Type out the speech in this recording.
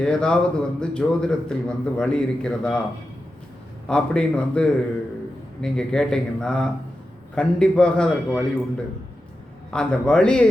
ஏதாவது வந்து ஜோதிடத்தில் வந்து வழி இருக்கிறதா அப்படின்னு வந்து நீங்கள் கேட்டிங்கன்னா கண்டிப்பாக அதற்கு வழி உண்டு. அந்த வழியை.